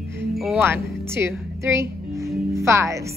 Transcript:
1, 2, 3, 5.